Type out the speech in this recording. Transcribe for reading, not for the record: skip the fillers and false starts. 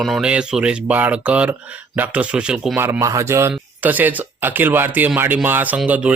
Sonawane, Suresh Badkar, doctor Sushil Kumar Mahajan, तसेच अखिल भारतीय माडी महासंघ धुळे.